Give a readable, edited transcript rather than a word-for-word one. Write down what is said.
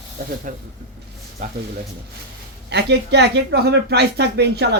আচ্ছা, রাখো এগুলো এখানে। এক একটা এক এক রকমের প্রাইস থাকবে ইনশাআল্লাহ।